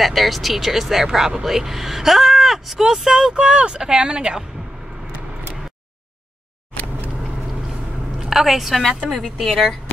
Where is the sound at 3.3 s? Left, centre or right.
Right.